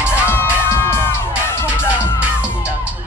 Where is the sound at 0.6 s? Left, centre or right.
Left.